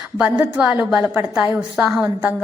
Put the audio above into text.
బంధుత్వాలు బలపడతాయి. ఉత్సాహవంతంగా.